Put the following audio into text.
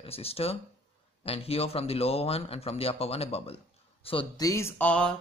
Resistor, and here from the lower one and from the upper one a bubble. So these are